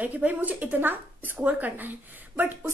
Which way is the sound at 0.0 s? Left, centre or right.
Right.